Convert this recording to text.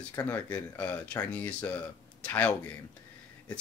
It's kind of like a Chinese tile game. It's